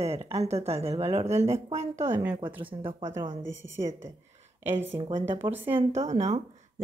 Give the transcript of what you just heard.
Al total del valor del descuento de 1.404,17, el 50%, ¿no?